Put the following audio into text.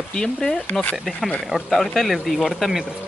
Septiembre, no sé, déjame ver. Ahorita les digo, ahorita mientras.